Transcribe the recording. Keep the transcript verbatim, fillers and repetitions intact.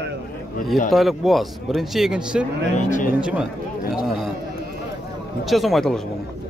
Yetti oylik bo'g'oz. Birinchi, ikkinchisi? Birinchi. Birinchimi? Ha. Necha so'm aytilishi buni?